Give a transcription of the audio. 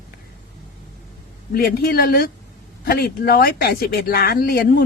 เหรียญที่ระลึกผลิต181 ล้านเหรียญหมุน